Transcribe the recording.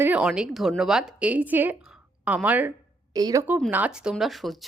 অনেক ধন্যবাদ। এই যে আমার এই রকম নাচ তোমরা সহ্য।